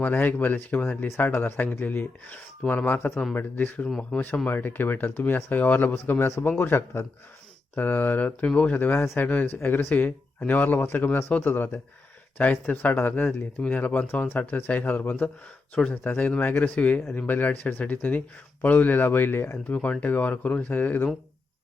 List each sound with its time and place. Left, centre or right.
0.0 s speech: left
3.8 s speech: centre
4.4 s speech: left
13.6 s speech: left
15.7 s speech: left
19.7 s speech: left